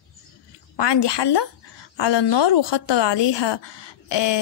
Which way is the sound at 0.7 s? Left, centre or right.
Left.